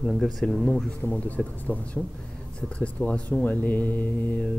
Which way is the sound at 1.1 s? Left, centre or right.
Left.